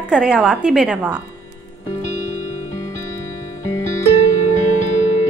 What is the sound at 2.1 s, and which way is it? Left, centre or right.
Music, left.